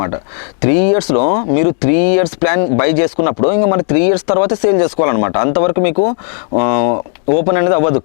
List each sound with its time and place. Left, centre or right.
0.6 s speech: left